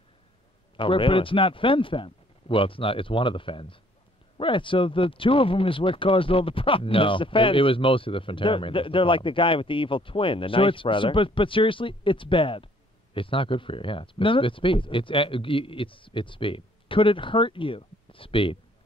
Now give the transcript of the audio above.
Oh, really? But it's not fen-phen. Well, it's not. It's one of the fens. Right, so the two of them is what caused all the problems. No, it was mostly the phentermine. They're like the guy with the evil twin, the nice brother. But seriously, it's bad. It's not good for you. Yeah, it's speed. It's speed. Could it hurt you? Speed.